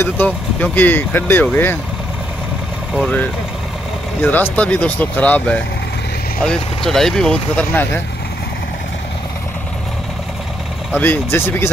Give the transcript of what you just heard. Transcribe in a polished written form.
तो क्योंकि खड्डे हो गए हैं और ये रास्ता भी दोस्तों ख़राब है। अभी चढ़ाई भी बहुत ख़तरनाक है। अभी जेसीबी की।